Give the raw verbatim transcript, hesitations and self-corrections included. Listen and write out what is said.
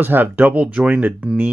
Does have double jointed knees.